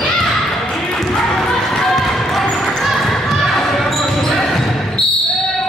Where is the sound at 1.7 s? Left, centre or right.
Centre.